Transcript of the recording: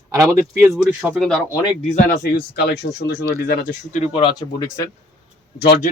আর আমাদের PS boutique শপে কিন্তু আরো অনেক ডিজাইন আছে, ইউজ কালেকশন, সুন্দর সুন্দর ডিজাইন আছে, সুতির উপর আছে বুটিক্সের, জর্জেট।